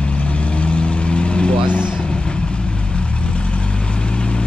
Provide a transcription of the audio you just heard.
Boss.